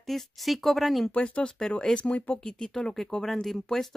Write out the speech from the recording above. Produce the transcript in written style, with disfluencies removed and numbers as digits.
Sí cobran impuestos, pero es muy poquitito lo que cobran de impuestos.